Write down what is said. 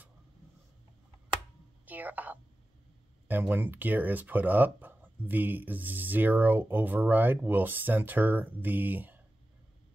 Gear up. And when gear is put up, the zero override will center the